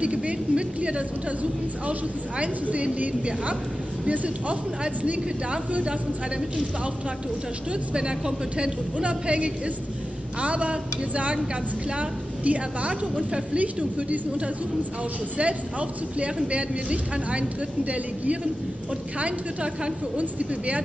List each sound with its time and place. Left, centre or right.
0.0 s a woman's voice: right
4.1 s speech: right
7.9 s speech: right
8.9 s a woman's voice: right
15.3 s a woman's voice: right
20.2 s speech: right